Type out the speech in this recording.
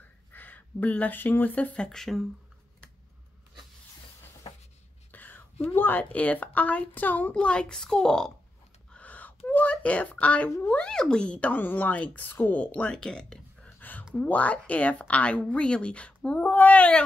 Blushing with affection. What if I don't like school? What if I really don't like school, like it? What if I really, really